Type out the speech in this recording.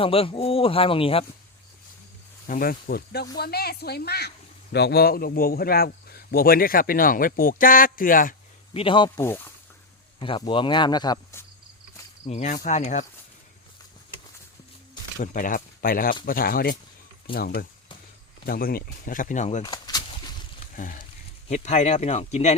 น้องเบิ้งอู้พายมองนี่ครับ น้องเบิ้งพูด ดอกบัวแม่สวยมาก ดอกบัวดอกบัวเพิ่นว่าบัวเพิ่นเด้อครับพี่น้องไว้ปลูกจากเถื่อวิธีเฮาปลูก นะครับบัวงามนะครับ นี่ย่างผ้าเนี่ยครับ เพิ่นไปแล้วครับไปแล้วครับบ่ถ่าเฮาเด้พี่น้องเบิ้ง พี่น้องเบิ้งนี่นะครับพี่น้องเบิ้ง เห็ดไผ่นะครับพี่น้องกินได้